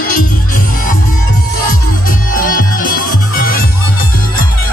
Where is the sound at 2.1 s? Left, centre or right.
Left.